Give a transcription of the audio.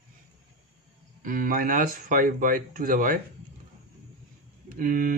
Minus 5 bye 2 जाबाय।